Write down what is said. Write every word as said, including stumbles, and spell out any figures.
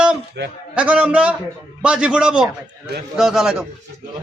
এখন আমরা বাজি ফুটাবো। দাও, জ্বালাই দাও।